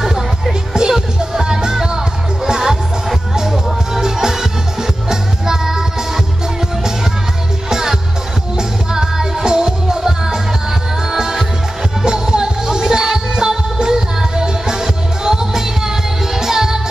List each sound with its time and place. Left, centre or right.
0.0 s music: centre
7.7 s music: centre
12.0 s music: right